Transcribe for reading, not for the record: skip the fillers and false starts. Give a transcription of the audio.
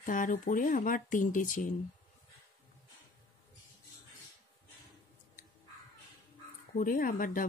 তার উপরে আবার তিনটে চেন করে আবার।